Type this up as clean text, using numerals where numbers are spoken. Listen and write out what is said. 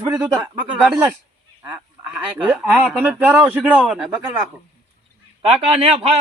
તું તાર. ગાડી લાશ. હા, હા, તમે પહેરાવો, શીખડાવો. બકલ વાખો. કાકા ને.